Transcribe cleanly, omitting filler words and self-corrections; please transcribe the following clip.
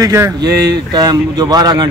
ठीक है। ये टाइम जो 12 घंटे।